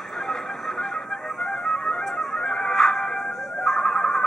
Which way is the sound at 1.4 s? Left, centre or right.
Centre.